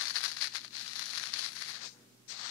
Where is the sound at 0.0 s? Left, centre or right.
Left.